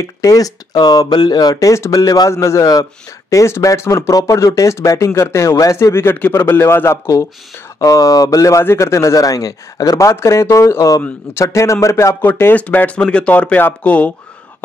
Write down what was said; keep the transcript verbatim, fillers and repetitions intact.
Test बल, test बल्लेबाज नजर, test batsman proper जो टेस्ट बैटिंग करते हैं वैसे विकेट कीपर बल्लेबाज आपको बल्लेबाजी करते नजर आएंगे। अगर बात करें तो छठे नंबर पे आपको टेस्ट बैट्समैन के तौर पे आपको।